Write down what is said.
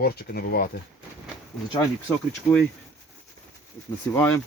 Горщики набивати. Звичайний пісок річковий. Тут насіваємо.